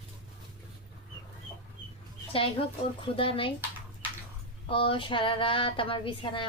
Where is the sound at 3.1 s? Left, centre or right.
Left.